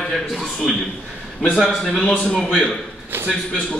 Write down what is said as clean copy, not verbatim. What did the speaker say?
В якості суддів. Ми зараз не виносимо вирок. Це в списку.